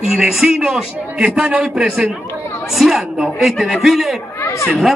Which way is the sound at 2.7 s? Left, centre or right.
Centre.